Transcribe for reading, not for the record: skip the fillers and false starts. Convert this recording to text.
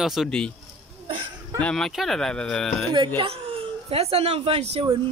Also dey. Na matwa dadadada. Wetwa. Fɛsɛ na mfa nhyɛ w'anum.